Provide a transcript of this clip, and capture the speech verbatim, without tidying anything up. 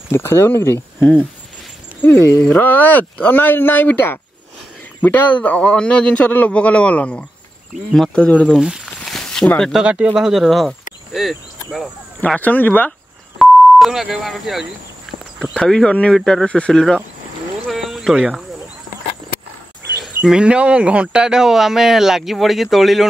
ଦେଖାଯାଉନି କି? ହୁଁ। ଏ ର, ନାଇଁ ନାଇଁ, ବିଟା ବିଟା ଅନ୍ୟ ଜିନିଷରେ ଲୋଭ କଲେ ଭଲ ନୁହଁ। ମତେ ଯୋଡ଼େ ଦଉନୁ, ପେଟ କାଟିବ ବାହୁଜରେ ରହ। ଆସନ୍ତୁ ଯିବା। ତଥାପି ସରିନି ବିଟାର ସୁଶୀଲର ତୋଳିଆ। ମିନିମମ୍ ଘଣ୍ଟାଟେ ହବ ଆମେ ଲାଗି ପଡ଼ିକି ତୋଳିଲୁଣୁ।